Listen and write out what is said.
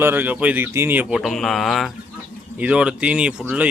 இருக்கப்போ இதுக்கு தீனியை போட்டோம்னா இதோட தீனியை ஃபுல்லாக.